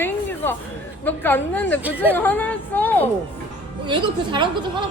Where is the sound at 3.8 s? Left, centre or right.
Centre.